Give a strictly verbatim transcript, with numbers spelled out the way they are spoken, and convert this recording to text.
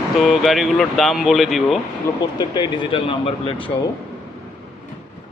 তো গাড়িগুলোর দাম বলে দিব। এগুলো প্রত্যেকটাই digital number plate সহ।